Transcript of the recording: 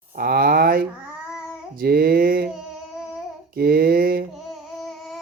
I J K.